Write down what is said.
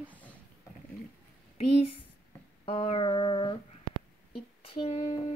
Bees are eating.